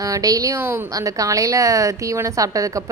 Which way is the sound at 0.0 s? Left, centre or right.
Right.